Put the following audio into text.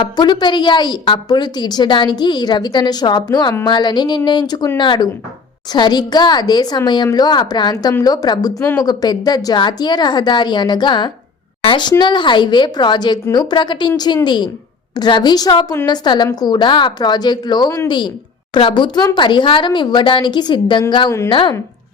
అప్పులు పెరిగాయి. అప్పులు తీర్చడానికి రవి తన షాప్ను అమ్మాలని నిర్ణయించుకున్నాడు. సరిగ్గా అదే సమయంలో ఆ ప్రాంతంలో ప్రభుత్వం ఒక పెద్ద జాతీయ రహదారి అనగా నేషనల్ హైవే ప్రాజెక్టును ప్రకటించింది. రవి షాప్ ఉన్న స్థలం కూడా ఆ ప్రాజెక్టులో ఉంది. ప్రభుత్వం పరిహారం ఇవ్వడానికి సిద్ధంగా ఉన్నా.